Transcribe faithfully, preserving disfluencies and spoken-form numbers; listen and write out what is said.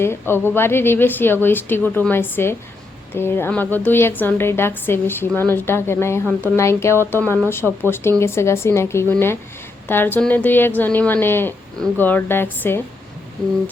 অগো বাড়িরই বেশি অগো ইষ্টি কুটুম আইছে। তে আমাকে দুই একজনরাই ডাকছে, বেশি মানুষ ডাকে নাই। এখন তো নাইকা অত মানুষ সব পোস্টিং গেছে গাছি নাকি গুনে, তার জন্য দুই একজনই মানে গড় ডাকছে।